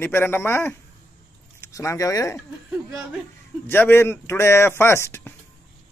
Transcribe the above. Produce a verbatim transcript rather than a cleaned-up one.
నీ పేరేంటమ్మా? సునామ్ క్యా? Jabin. Today first.